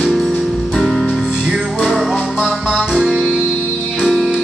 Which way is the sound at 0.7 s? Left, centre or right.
Centre.